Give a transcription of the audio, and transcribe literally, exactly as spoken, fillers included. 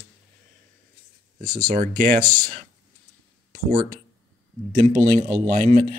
This is our gas port dimpling alignment.